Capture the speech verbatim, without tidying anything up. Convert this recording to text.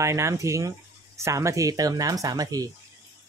ายน้ำทิ้งสามนาทีเติมน้ำสามนาที